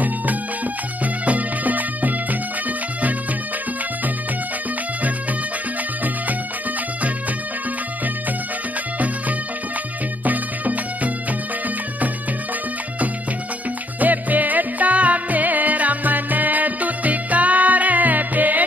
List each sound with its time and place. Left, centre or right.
1.0 s music: right
10.2 s music: right
13.9 s music: right